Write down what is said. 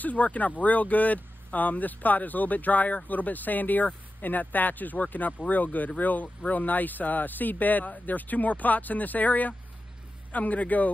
This is working up real good. This pot is a little bit drier, a little bit sandier, and that thatch is working up real good. Real, real nice seed bed. There's two more pots in this area. I'm gonna go